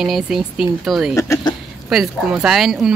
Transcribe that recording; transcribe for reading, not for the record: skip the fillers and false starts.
Tiene ese instinto de, pues como saben, un